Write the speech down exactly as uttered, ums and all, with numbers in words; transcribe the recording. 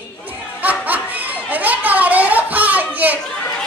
Eby'eddala leero kange.